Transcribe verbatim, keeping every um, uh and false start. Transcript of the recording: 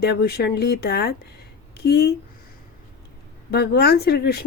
विद्याभूषण लिहितात की भगवान श्रीकृष्ण.